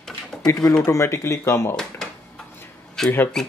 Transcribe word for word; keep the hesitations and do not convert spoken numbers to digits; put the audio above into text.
It will automatically come out. You have to